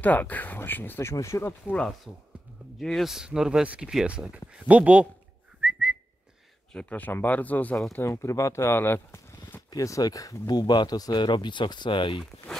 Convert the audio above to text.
Tak, właśnie jesteśmy w środku lasu. Gdzie jest norweski piesek? Bubu! Przepraszam bardzo za tę prywatę, ale piesek Buba to sobie robi co chce i